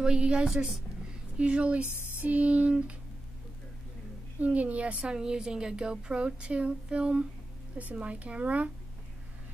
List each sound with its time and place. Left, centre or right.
0.0 s a woman's voice: centre
4.4 s a woman's voice: right